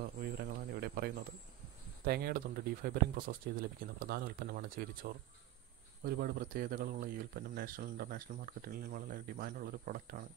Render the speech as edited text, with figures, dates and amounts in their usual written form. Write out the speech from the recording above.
വിവരങ്ങളാണ് ഇവിടെ പറയുന്നത്. തേങ്ങയുടെ തൊണ്ട് ഡീഫൈബറിംഗ് പ്രോസസ്സ് ചെയ്ത് ലഭിക്കുന്ന പ്രധാന ഉൽപ്പന്നമാണ് ചകിരിച്ചോറ്. ഒരുപാട് പ്രത്യേകതകളുള്ള ഈ ഉൽപ്പന്നം നാഷണൽ, ഇന്റർനാഷണൽ മാർക്കറ്റുകളിൽ വളരെ ഡിമാൻഡുള്ളൊരു പ്രൊഡക്റ്റാണ്.